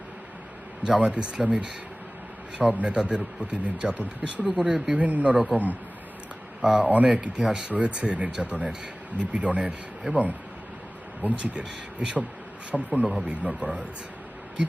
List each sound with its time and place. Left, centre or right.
0.8 s speech: centre
6.6 s speech: centre
6.8 s speech: right
7.4 s speech: centre
7.7 s speech: right